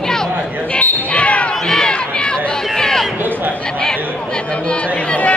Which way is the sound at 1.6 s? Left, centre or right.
Centre.